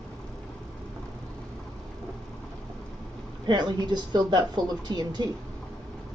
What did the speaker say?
Apparently he just filled that full of TNT.